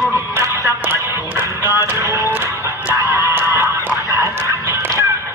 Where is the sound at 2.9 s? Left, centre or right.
Right.